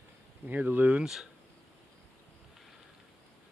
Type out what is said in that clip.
You can hear the loons.